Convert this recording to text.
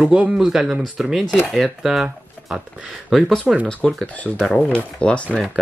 Другом музыкальном инструменте это ад. Давайте посмотрим, насколько это все здоровое, классное.